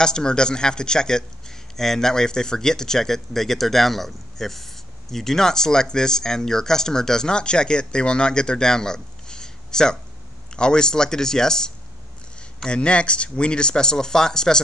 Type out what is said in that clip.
Customer doesn't have to check it, and that way if they forget to check it, they get their download. If you do not select this and your customer does not check it, they will not get their download. So, always select it as yes. And next, we need to specify